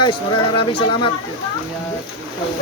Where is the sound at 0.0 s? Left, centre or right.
Centre.